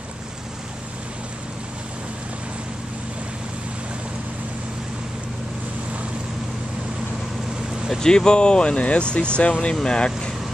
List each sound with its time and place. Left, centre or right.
8.0 s speech: centre